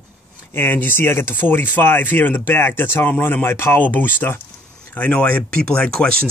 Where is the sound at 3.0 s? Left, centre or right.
Left.